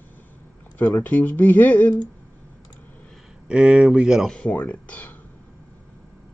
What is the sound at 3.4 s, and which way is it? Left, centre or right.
Speech, centre.